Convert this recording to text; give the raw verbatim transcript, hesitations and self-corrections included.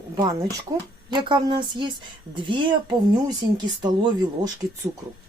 Баночку, яка в нас є, дві повнюсінькі столові ложки цукру.